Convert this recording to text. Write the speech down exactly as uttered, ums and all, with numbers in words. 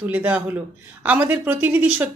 তুলে দেওয়া হলো। আমাদের প্রতিনিধি।